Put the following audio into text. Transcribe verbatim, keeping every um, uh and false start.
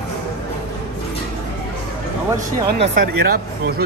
أول شيء عندنا صار ايراب موجود.